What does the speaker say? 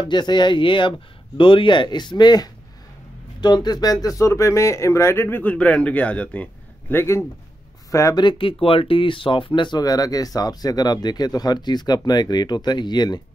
जैसे है ये अब डोरिया है, इसमें 3400-3500 रुपये में एम्ब्रॉयडर्ड भी कुछ ब्रांड के आ जाते हैं, लेकिन फैब्रिक की क्वालिटी, सॉफ्टनेस वगैरह के हिसाब से अगर आप देखें तो हर चीज़ का अपना एक रेट होता है। ये लें।